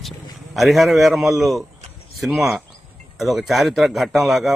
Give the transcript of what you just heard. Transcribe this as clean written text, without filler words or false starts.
Harihara Veeramallu cinema అదొక చారిత్రక ఘట్టంలాగా.